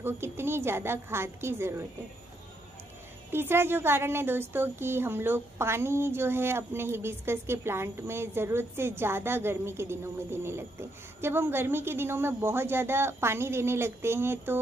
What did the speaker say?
को कितनी ज़्यादा खाद की ज़रूरत है। तीसरा जो कारण है दोस्तों कि हम लोग पानी जो है अपने हिबिस्कस के प्लांट में ज़रूरत से ज़्यादा गर्मी के दिनों में देने लगते हैं। जब हम गर्मी के दिनों में बहुत ज़्यादा पानी देने लगते हैं तो